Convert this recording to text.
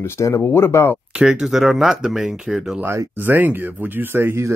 Understandable. What about characters that are not the main character, like Zangief? Would you say he's